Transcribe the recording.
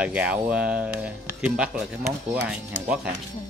Gạo kimbap là cái món của ai? Hàn Quốc hả?